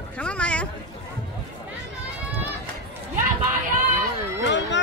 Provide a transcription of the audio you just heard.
Come on, Maya. Yeah, Maya!